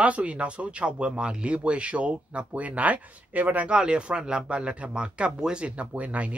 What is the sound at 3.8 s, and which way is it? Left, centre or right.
Speech, centre.